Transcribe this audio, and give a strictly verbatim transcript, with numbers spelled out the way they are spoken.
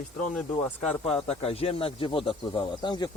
Strony była skarpa taka ziemna, gdzie woda wpływała. Tam, gdzie